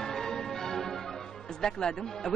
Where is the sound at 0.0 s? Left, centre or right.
Centre.